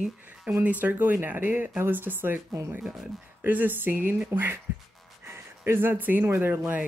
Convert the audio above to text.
And when they start going at it, I was just like, oh my god. There's that scene where they're like,